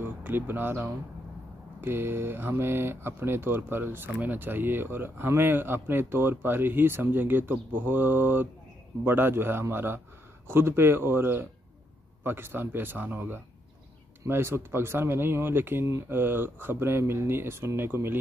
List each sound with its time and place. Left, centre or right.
0.0 s speech: right
14.2 s speech: right